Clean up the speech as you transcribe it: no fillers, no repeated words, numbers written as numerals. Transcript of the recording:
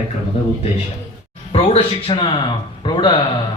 ಕಾರ್ಯಕ್ರಮದ ಉದ್ದೇಶ. ಪ್ರೌಢ ಶಿಕ್ಷಣ, ಪ್ರೌಢ.